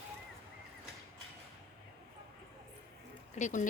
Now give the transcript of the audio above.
ఇక్కడ.